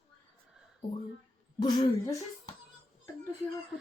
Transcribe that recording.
Ой. Боже, я щось так дофіга.